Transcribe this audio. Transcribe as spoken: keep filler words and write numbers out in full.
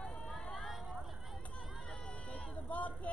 Stay to the ball, kid.